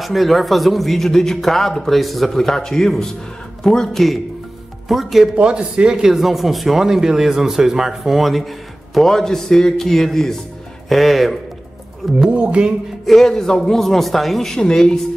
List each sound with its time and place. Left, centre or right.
0.0 s a man's voice: centre
5.3 s speech: centre
6.0 s a man's voice: centre
12.2 s speech: right
13.0 s speech: centre